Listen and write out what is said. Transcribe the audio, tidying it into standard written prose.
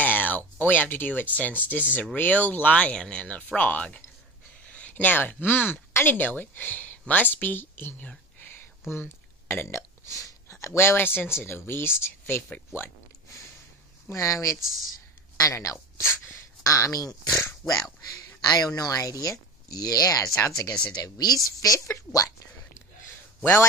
Now, all we have to do is, since this is a real lion and a frog. Now, I didn't know it. Must be in your, I don't know. Well, essence is the least favorite one. Well, it's, I don't know. I mean, well, I don't know idea. Yeah, sounds like it's the least favorite one. Well,